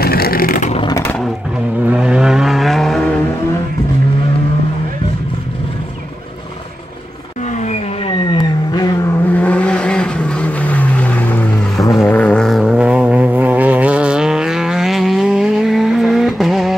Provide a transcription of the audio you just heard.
(no speech)